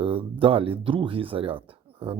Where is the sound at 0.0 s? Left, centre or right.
Right.